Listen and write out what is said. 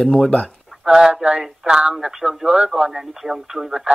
មួយបាទ បាទ ហើយតាមដែលខ្ញុំយល់ក៏អ្នកនេះខ្ញុំជួយបន្ថែ។